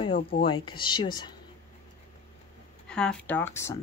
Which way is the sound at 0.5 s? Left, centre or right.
Centre.